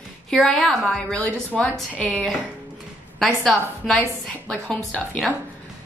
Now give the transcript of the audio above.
Here I am. I really just want a nice stuff, nice like home stuff, you know?